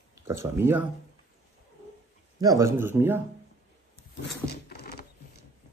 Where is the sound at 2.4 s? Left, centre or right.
Centre.